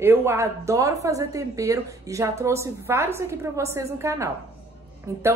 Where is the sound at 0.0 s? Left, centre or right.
Centre.